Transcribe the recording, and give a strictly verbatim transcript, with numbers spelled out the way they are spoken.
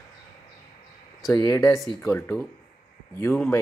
So A dash equal to u.